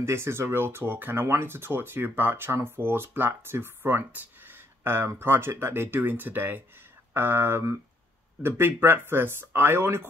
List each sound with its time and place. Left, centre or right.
0.0 s speech: right